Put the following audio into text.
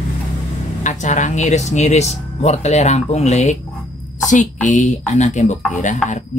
Acara ngiris-ngiris wortele rampung, Lek. Siki anake Mbok Tirah arep.